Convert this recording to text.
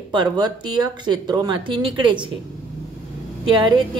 પર્વતીય ક્ષેત્રોમાંથી નીકળે છે ત્યારે.